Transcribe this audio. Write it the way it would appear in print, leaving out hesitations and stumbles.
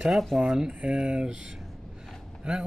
Top one is that.